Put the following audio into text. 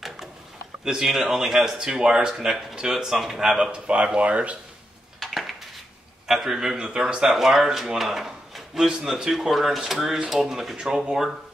This unit only has 2 wires connected to it. Some can have up to 5 wires. After removing the thermostat wires, you want to loosen the 2 1/4 inch screws holding the control board.